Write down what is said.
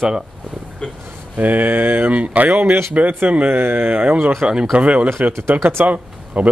קצרה. היום יש בעצם, היום זה הולך, אני מקווה, הולך להיות יותר קצר, הרבה.